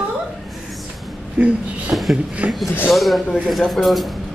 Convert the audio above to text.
Corre antes de que sea peor.